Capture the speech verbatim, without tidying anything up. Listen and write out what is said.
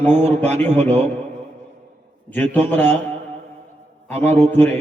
নূর বাণী হলো যে তোমরা আমার উপরে।